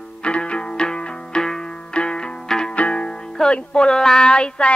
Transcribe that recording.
ឃើញពលឡើយសែ។